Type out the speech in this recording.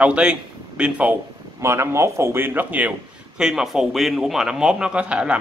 Đầu tiên, pin phù. M51 phù pin rất nhiều. Khi mà phù pin của M51 nó có thể làm.